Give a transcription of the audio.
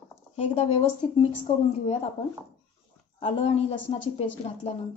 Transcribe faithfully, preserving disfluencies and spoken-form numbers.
हे एकदा व्यवस्थित मिक्स करून घेऊयात आपण आलं आणि लसणाची पेस्ट घातल्यानंतर.